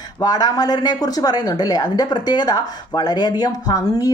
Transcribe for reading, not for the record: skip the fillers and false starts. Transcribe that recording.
വാടാമലരിനെ കുറിച്ച് പറയുന്നുണ്ട് അല്ലേ? അതിന്റെ പ്രത്യേകത വളരെയധികം ഭംഗി.